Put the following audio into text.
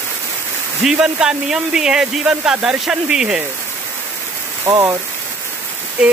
जीवन का नियम भी है, जीवन का दर्शन भी है। और।